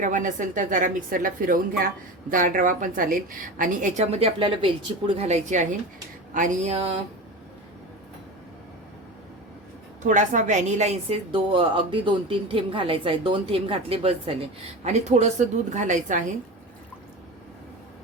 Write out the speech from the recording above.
रवा नसेल तर जरा मिक्सरला फिरवून घ्या, जाड रवा पण चालेल. आणि याच्यामध्ये आपल्याला वेलची पूड घालायची आहे आणि थोडासा व्हॅनिला इसेन्स अगदी 2-3 थेंब घालायचा आहे. 2 थेंब घातले बस झाले. आणि थोडंसं दूध घालायचं आहे.